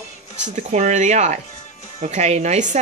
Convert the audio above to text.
to the corner of the eye. Okay, nice.